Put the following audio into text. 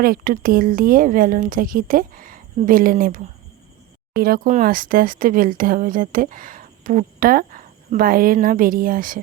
একটু তেল দিয়ে বেলন চাকিতে বেলে নেব। এরকম আস্তে আস্তে বেলতে হবে যাতে পুরটা বাইরে না বেরিয়ে আসে।